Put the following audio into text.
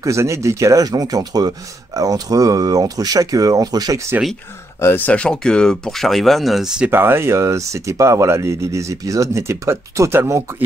Années de décalage donc entre chaque série. Sachant que pour Sharivan, c'est pareil, c'était pas, voilà, les épisodes n'étaient pas totalement